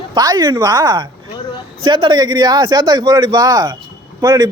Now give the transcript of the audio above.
பாய் வேணுமா? சேத்தாட கேட்குறியா? சேத்தாக்கு ஃபோன் அடிப்பா, ஃபோன் அடி.